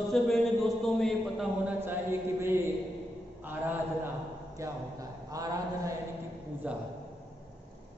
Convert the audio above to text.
सबसे पहले दोस्तों में ये पता होना चाहिए कि भाई आराधना क्या होता है। आराधना यानी कि पूजा।